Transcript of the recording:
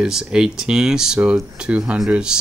Is 18, so 200.